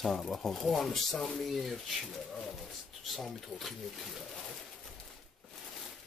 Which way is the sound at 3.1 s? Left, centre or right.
Centre.